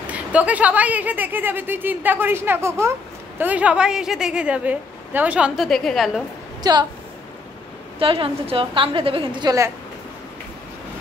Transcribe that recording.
তোকে সবাই এসে দেখে যাবে, তুই চিন্তা করিস না কোকো, তোকে সবাই এসে দেখে যাবে। যেমন সন্ত দেখে গেল। চ চ সন্ত চ, কামড়ে দেবে কিন্তু, চলে।